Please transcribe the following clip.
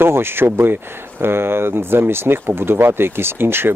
Того, щоб замість них побудувати якісь інші.